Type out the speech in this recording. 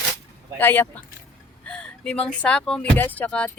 Kaya pa. 5 sakong bigas tsaka.